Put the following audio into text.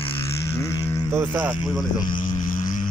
Todo está muy bonito.